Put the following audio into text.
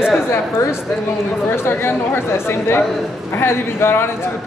Because at first, when we first started getting the horse that same day, I hadn't even got on into the